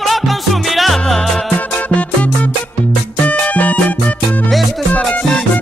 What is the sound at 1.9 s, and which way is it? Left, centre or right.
Music, left.